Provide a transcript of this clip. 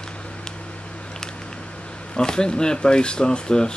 I think they're based after